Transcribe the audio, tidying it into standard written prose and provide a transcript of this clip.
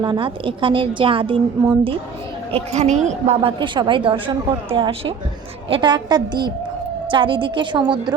ভোলানাথ। এখানের যে আদি মন্দির, এখানেই বাবাকে সবাই দর্শন করতে আসে। এটা একটা দ্বীপ, চারিদিকে সমুদ্র।